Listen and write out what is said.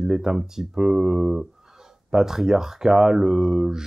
Il est un petit peu patriarcal,